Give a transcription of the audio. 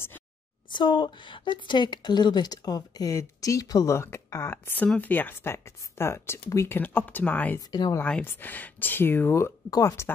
So let's take a little bit of a deeper look at some of the aspects that we can optimize in our lives to go after that.